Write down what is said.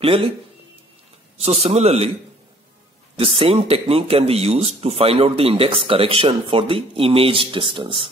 Clearly? So similarly, the same technique can be used to find out the index correction for the image distance.